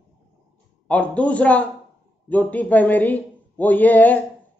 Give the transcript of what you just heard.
और दूसरा जो टिप है मेरी वो ये है।